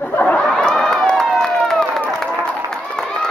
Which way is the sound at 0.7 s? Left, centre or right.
Centre.